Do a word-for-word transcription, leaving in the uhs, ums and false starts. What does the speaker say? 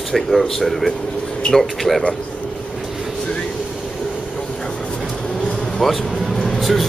Take the other side of it. Not clever. What? Susan.